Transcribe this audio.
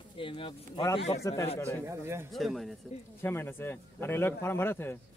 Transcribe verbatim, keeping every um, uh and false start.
और आप कब से तैयारी कर रहे हैं? छः महीने से। छः महीने से। और रेलवे का फॉर्म भरे थे?